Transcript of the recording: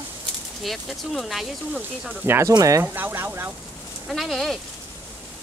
Thiệt chứ xuống đường này với xuống đường kia sao được. Nhả xuống nè. Đâu đâu đâu. Bên đây nè.